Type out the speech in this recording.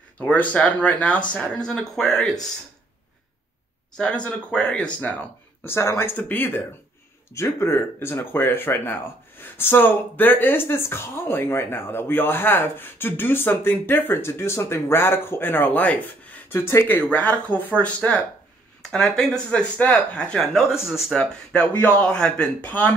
Where is Saturn right now? Saturn is in Aquarius. Saturn's in Aquarius now. Saturn likes to be there. Jupiter is in Aquarius right now. So there is this calling right now that we all have to do something different, to do something radical in our life, to take a radical first step. And I think this is a step, actually I know this is a step that we all have been pondering.